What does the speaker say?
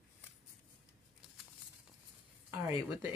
All right, with the